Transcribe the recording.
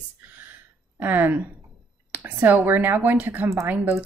So we're now going to combine both.